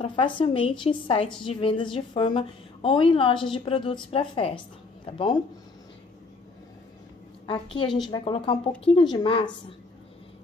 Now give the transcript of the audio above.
Facilmente em sites de vendas de forma ou em lojas de produtos para festa, tá bom? Aqui a gente vai colocar um pouquinho de massa.